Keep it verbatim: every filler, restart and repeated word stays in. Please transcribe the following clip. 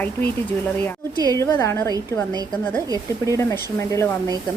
Light weight jewellery. നൂറ്റി എഴുപതാണ് rate വന്നേക്കുന്നത്. എട്ടുപിടിയുടെ മെഷർമെന്റിൽ വന്നേക്കുന്ന.